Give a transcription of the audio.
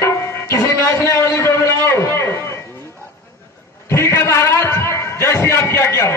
किसी नाचने वाली को बुलाओ। ठीक है महाराज, जैसी आपकी आज्ञा हो।